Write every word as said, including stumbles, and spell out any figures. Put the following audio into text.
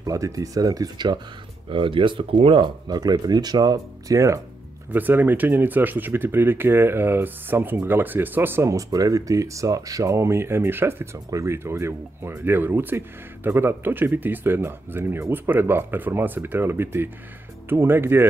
Platiti sedam tisuća dvjesto kuna, dakle prilična cijena. Veseli me i činjenica što će biti prilike Samsung Galaxy S osam usporediti sa Xiaomi Mi šest kojeg vidite ovdje u mojoj lijevoj ruci, tako da to će biti isto jedna zanimljiva usporedba. Performanse bi trebale biti tu negdje.